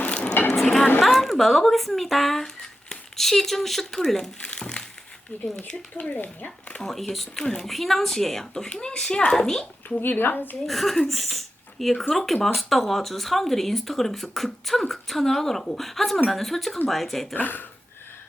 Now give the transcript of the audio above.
제가 한번 먹어보겠습니다. 취중 슈톨렌. 이름이 슈톨렌이야? 어, 이게 슈톨렌 휘낭시에야. 너 휘낭시에 아니? 독일이야? 알지. 이게 그렇게 맛있다고 아주 사람들이 인스타그램에서 극찬 극찬을 하더라고. 하지만 나는 솔직한 거 알지, 얘들아?